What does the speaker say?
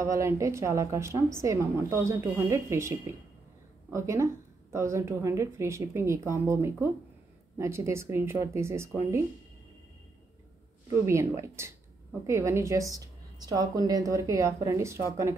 కావాలంటే చాలా కష్టం. Same amount 1200 free shipping. ఓకేనా? 1200 ఫ్రీ షిప్పింగ్ ఈ కాంబో. మీకు నచ్చితే స్క్రీన్ షాట్ తీసేసుకోండి. Ruby and white. Okay, ఇవన్నీ జస్ట్ స్టాక్ ఉండేంతవరకు ఈ ఆఫర్ అండి. స్టాక్ కనుక.